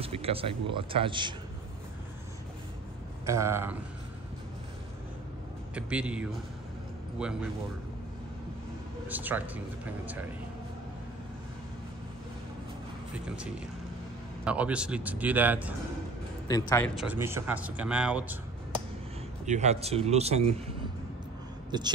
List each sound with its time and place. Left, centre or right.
0.0 s speech: centre
3.3 s speech: centre
5.8 s speech: centre
9.0 s speech: centre
14.4 s speech: centre
16.4 s a man's voice: centre
16.9 s speech: centre
19.4 s speech: right
21.6 s speech: centre